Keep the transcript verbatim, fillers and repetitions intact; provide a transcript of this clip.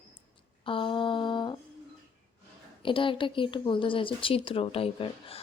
এটা একটা কি একটা বলতে চাইছে, চিত্র টাইপের।